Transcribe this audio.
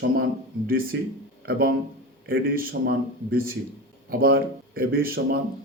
সমান ডিসি এবং এডি সমান বিসি। আবার এবি সমান।